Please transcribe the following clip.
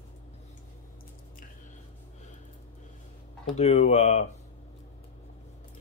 We'll do